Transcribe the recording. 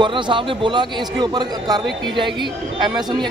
Governor साहब ने बोला कि इसके ऊपर कार्रवाई की जाएगी। MSME।